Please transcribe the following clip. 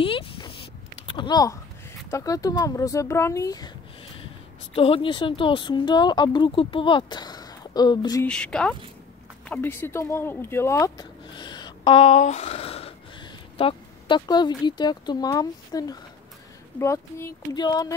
No, takhle to mám rozebraný. Hodně jsem toho sundal a budu kupovat bříška, abych si to mohl udělat. A takhle vidíte, jak to mám, ten blatník udělaný.